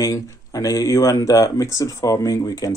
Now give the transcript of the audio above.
And even the mixed farming we can